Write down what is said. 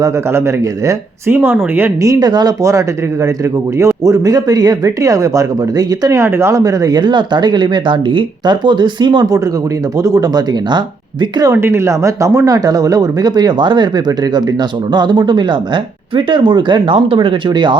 களமிறங்கியது சீமானுடைய நீண்ட கால போராட்டத்திற்கு கிடைத்திருக்கக்கூடிய ஒரு மிகப்பெரிய வெற்றியாகவே பார்க்கப்படுது. இத்தனை ஆண்டு காலம் இருந்த எல்லா தடைகளையுமே தாண்டி தற்போது சீமான் போட்டிருக்கக்கூடிய இந்த பொதுக்கூட்டம் பார்த்தீங்கன்னா விக்கிரவாண்டின்னு இல்லாம தமிழ்நாட்டு அளவில் ஒரு மிகப்பெரிய வரவேற்பை பெற்றிருக்கு அப்படின்னு தான் சொல்லணும். அது மட்டும் இல்லாம ட்விட்டர் முழுக்க நாம் தமிழர் கட்சியுடைய